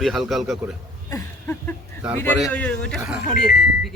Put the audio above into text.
হালকা হালকা করে, তারপরে ওইটা সরিয়ে দে।